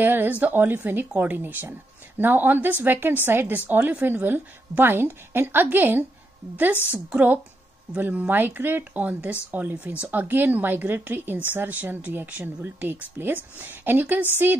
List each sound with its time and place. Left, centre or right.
0.0 s speech: right